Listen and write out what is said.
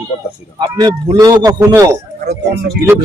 আপনি ভুলেও কখনো।